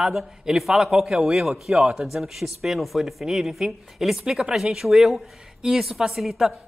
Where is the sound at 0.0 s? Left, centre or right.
Centre.